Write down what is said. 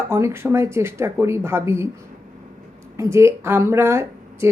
অনেক সময় চেষ্টা করি, ভাবি যে আমরা।